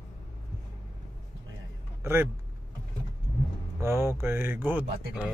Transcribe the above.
Kaya yun. Rib. Okay, good. Battery.